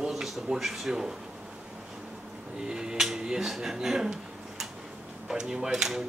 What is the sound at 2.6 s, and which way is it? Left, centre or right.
Speech, centre.